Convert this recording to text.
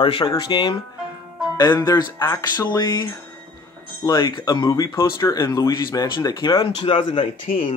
Strikers game, and there's actually like a movie poster in Luigi's Mansion that came out in 2019.